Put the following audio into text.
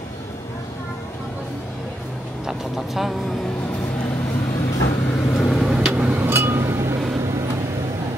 Ta ta ta ta.